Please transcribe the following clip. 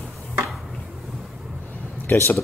Okay, so the